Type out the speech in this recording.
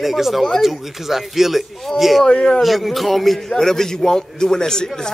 Niggas don't want to do it because I feel it. Yeah, you can call me whatever you want, doing that shit.